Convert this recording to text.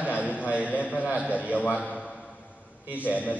ชฤทัยและพระราชจริยวัตร ที่แสนประ